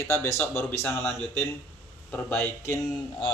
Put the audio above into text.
Kita besok baru bisa ngelanjutin perbaikin.